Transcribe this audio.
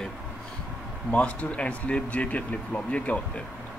Master and slave JK flip flop, ये क्या होता है?